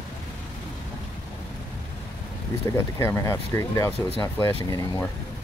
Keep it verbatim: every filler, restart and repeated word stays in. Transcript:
At least I got the camera app straightened out so it's not flashing anymore.